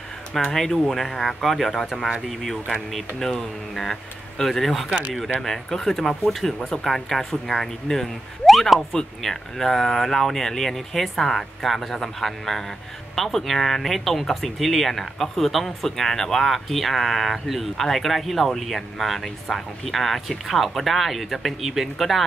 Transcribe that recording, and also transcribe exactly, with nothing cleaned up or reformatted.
มาให้ดูนะฮะ ก็เดี๋ยวเราจะมารีวิวกันนิดนึงนะ เออจะเรียกว่าการรีวิวได้ไหม ก็คือจะมาพูดถึงประสบการณ์การฝึกงานนิดนึง ที่เราฝึกเนี่ย เราเนี่ยเรียนนิเทศศาสตร์การประชาสัมพันธ์มา ต้องฝึกงานให้ตรงกับสิ่งที่เรียนอ่ะ ก็คือต้องฝึกงานแบบว่า พี อาร์ หรืออะไรก็ได้ที่เราเรียนมาในสายของ พี อาร์ เขียนข่าวก็ได้ หรือจะเป็นอีเวนต์ก็ได้